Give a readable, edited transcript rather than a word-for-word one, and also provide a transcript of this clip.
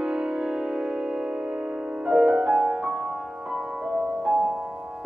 (no speech)